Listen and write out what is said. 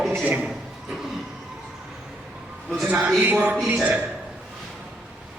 চেও না। বলছে না, এই বরটি চাই।